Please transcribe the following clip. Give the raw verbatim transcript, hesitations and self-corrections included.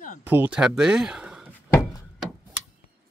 Pull tab there.